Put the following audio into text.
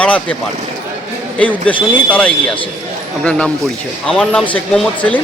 বাড়াতে পারবে। এই উদ্দেশ্য নিয়েই তারা এগিয়ে আসে। আপনার নাম পরিচয়? আমার নাম শেখ মোহাম্মদ সেলিম।